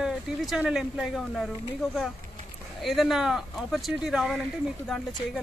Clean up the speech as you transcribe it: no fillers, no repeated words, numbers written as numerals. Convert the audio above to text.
TV channel ఎంప్లాయీగా ఉన్నారు. మీకు ఒక ఏదైనా ఆపర్చునిటీ రావాలంటే మీకు దాంట్లో చేయగల.